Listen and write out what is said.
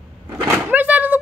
Where's out of the